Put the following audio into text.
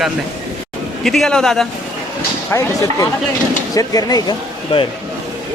कांदा आहे. किती गेला हो दादा? आहे का शेतकरी? शेतकरी नाही का? बर.